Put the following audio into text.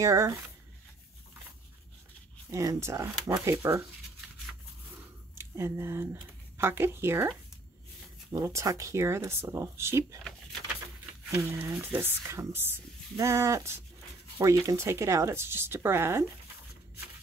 Here, and more paper, and then pocket here, little tuck here, this little sheep, and this comes that, or you can take it out, it's just a brad.